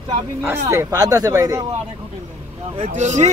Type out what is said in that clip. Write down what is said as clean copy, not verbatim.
আস্তে ফাঁদ আছে বাইরে।